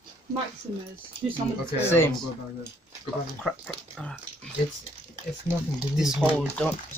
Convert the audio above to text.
Maximus, do some of the Same. Okay, Go back there. Go back there. Crap, crap. It's nothing. This whole don't.